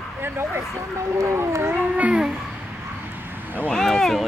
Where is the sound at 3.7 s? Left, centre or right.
Centre.